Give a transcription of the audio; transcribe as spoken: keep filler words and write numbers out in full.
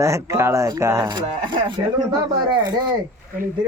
காலக்கா. செலவு தான் பாரு, டேய் எனக்கு.